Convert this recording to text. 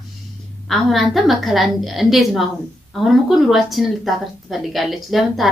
አሁን አንተ መከላ እንዴት ነው አሁን? አሁንም እኮ ኑሯችንን ልታፈርስ ትፈልጋለች። ለምን?